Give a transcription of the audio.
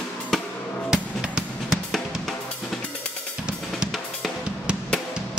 (no speech)